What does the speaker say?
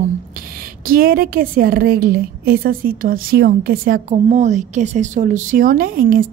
Quiere que se arregle esa situación, que se acomode, que se solucione en este